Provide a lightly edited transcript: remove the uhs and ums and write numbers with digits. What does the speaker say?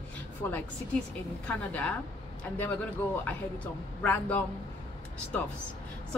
For like cities in Canada, and then we're gonna go ahead with some random stuffs. So.